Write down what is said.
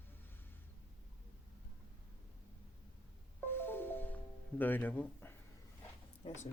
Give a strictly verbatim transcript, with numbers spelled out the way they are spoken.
Böyle bu. Neyse.